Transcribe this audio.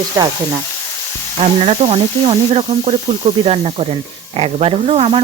টেস্টটা আসে না। আপনারা তো অনেকেই অনেক রকম করে ফুলকপি রান্না করেন, একবার হলেও আমার।